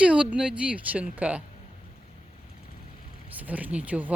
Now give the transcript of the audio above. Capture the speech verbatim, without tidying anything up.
Ще одна дівчинка. Зверніть увагу.